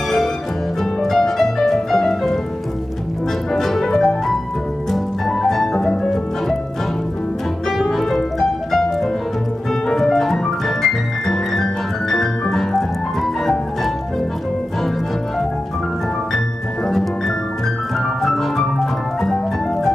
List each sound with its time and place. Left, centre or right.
1.0 s music: centre
3.5 s music: centre
7.7 s music: centre
18.2 s music: centre